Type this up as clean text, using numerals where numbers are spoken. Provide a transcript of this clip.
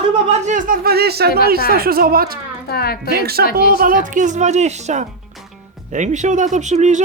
Chyba bardziej jest na 20, no i Chyba tak. Stasiu, zobacz. Tak, to jest 20. Większa połowa lotki jest 20. Jak mi się uda to przybliżyć?